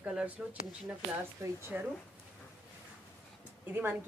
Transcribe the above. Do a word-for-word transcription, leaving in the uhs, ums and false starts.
Colours లో చిన్న చిన్న ఫ్లవర్స్ తో ఇచ్చారు. ఇది మనకి.